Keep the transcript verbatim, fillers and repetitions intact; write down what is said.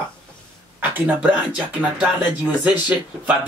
Akina Branch, akina Tala, Jiwezeshe.